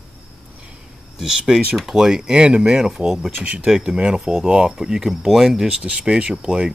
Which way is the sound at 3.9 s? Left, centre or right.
Right.